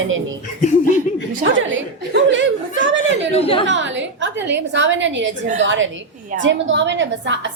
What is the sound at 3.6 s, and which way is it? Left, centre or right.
A woman's voice, right.